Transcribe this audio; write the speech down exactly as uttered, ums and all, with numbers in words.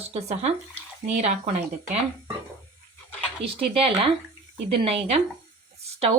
ಅಷ್ಟು ಸಹ ನೀರು ಹಾಕೋಣ ಇದಕ್ಕೆ. ಇಷ್ಟಿದೆ ಅಲ್ಲ, ಇದನ್ನು ಈಗ ಸ್ಟವ್.